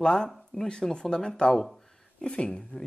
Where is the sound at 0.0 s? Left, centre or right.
Centre.